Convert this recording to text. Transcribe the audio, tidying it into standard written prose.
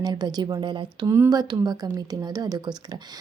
ಮನೇಲಿ ಬಜ್ಜಿ ಬೋಂಡ ಎಲ್ಲ ತುಂಬ ತುಂಬ ಕಮ್ಮಿ ತಿನ್ನೋದು, ಅದಕ್ಕೋಸ್ಕರ.